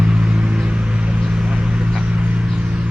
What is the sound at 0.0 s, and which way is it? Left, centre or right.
Vehicle, right.